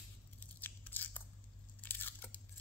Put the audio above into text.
(no speech)